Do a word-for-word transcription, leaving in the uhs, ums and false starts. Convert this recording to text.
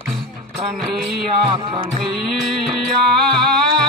Kanhaiya Kanhaiya.